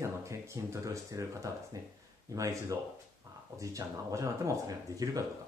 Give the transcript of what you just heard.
筋トレをしている方はですね、今一度、おじいちゃんのおばちゃんになってもそれができるかどうか。